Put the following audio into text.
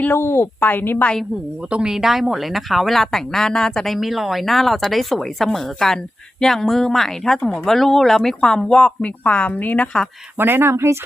ลูบไปนี่ใบหูตรงนี้ได้หมดเลยนะคะ เวลาแต่งหน้าหน้าจะได้ไม่ลอยหน้าเราจะได้สวยเสมอกัน อย่างมือใหม่ถ้าสมมติว่าลูบแล้วมีความวอกมีความนี่นะคะมาแนะนำให้